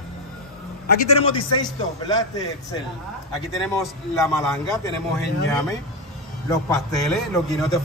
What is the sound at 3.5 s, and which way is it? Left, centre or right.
Mantra, centre.